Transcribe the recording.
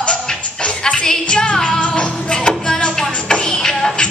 I say, Joe, girl, I wanna be.